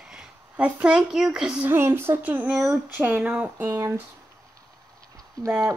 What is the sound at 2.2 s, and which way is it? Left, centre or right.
Speech, right.